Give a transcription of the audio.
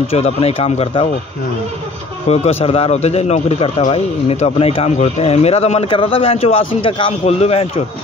चोद अपना ही काम करता है वो। कोई कोई सरदार होते जो नौकरी करता भाई, नहीं तो अपना ही काम खोलते हैं। मेरा तो मन कर रहा था बहन चो वॉशिंग का काम खोल दूँ बहन चो।